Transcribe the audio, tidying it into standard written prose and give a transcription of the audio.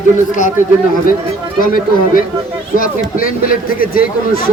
জন্য, সালাদের জন্য হবে, টমেটো হবে। তো আপনি প্লেন ব্লেড থেকে যে কোনো।